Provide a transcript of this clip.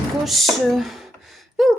Також.